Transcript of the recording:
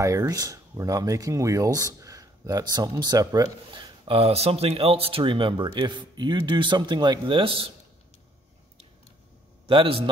Tires. We're not making wheels. That's something separate. Something else to remember. If you do something like this, that is